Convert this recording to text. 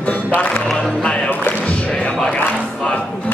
Дарованное высшее богатство.